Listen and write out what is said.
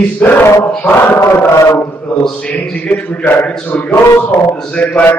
He's been off to try to fight a battle with the Philistines. He gets rejected, so he goes home to Ziklag.